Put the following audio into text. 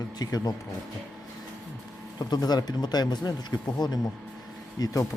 Тільки одного проводка. Тобто ми зараз підмотаємо з ленточкою, погонимо і то.